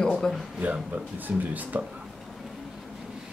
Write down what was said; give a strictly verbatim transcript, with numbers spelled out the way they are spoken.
You open. Yeah, but it seems to be stuck.